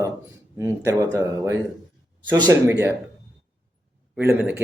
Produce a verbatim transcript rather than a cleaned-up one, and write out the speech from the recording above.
ఉమ్, తర్వాత why- social media వీళ్ళ మీద.